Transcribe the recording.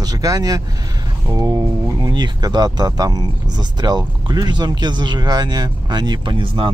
Зажигания. У них когда-то там застрял ключ в замке зажигания. Они по незнанным